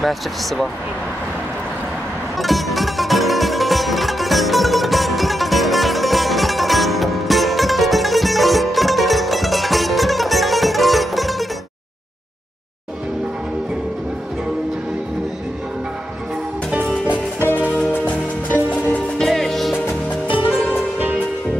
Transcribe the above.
Məhərçi festival.